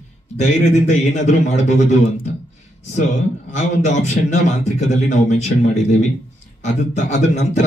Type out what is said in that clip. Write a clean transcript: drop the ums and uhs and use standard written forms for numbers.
ಧೈರ್ಯದಿಂದ ಏನಾದರೂ ಮಾಡಬಹುದು ಅಂತ. ಸೊ ಆ ಒಂದು ಆಪ್ಷನ್ ನ ಮಾಂತ್ರಿಕದಲ್ಲಿ ನಾವು ಮೆನ್ಷನ್ ಮಾಡಿದ್ದೀವಿ. ಅದರ ನಂತರ.